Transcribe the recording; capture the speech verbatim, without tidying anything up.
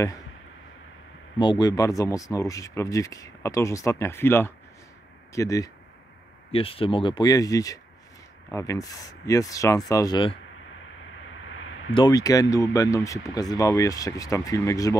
Mogły bardzo mocno ruszyć prawdziwki. A to już ostatnia chwila, kiedy jeszcze mogę pojeździć, a więc jest szansa, że do weekendu będą się pokazywały jeszcze jakieś tam filmy grzybowe.